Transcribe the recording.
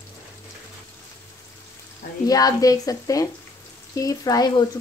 ये आप देख सकते हैं कि फ्राई हो चुका।